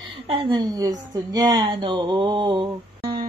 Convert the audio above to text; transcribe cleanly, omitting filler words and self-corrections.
Anong gusto niya? Oo.